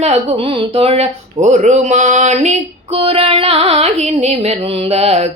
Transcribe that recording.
உலகும் தொழ ஒரு மாணிக்குரலாகி நிமிர்ந்த.